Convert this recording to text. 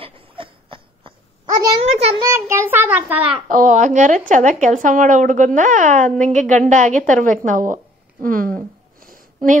ಅವ್ರು ಹೆಂಗ ಚೆನ್ನಾಗಿ ಕೆಲಸ ಮಾಡ್ತಾರ. ಓ, ಹಂಗಾರೆ ಚೆನ್ನಾಗಿ ಕೆಲಸ ಮಾಡೋ ಹುಡುಗನ್ನ ನಿಂಗೆ ಗಂಡ ಆಗಿ ತರ್ಬೇಕು ನಾವು. ನೀನು.